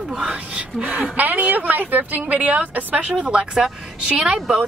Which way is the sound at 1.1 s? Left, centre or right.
Right.